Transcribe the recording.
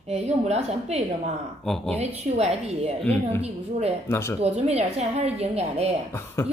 哎，用不了先备着嘛。哦。因为去外地，人生地不熟的，那是。多准备点钱还是应该的。